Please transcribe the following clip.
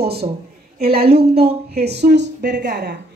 El alumno Jesús Vergara.